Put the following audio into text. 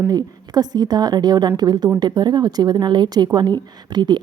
ఇక సీత రెడీ అవ్వడానికి వెళ్తూ ఉంటే త్వరగా వచ్చే వదిన, లేట్ చేయకు అని ప్రీతి.